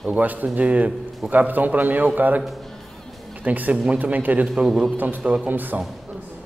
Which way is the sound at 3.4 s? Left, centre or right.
Right.